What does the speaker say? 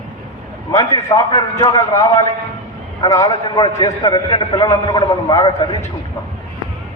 మంచి సాఫ్ట్వేర్ ఉద్యోగాలు రావాలి అని ఆలోచన కూడా చేస్తున్నారు. ఎందుకంటే పిల్లలందరూ కూడా మనం బాగా చదివించుకుంటున్నాం.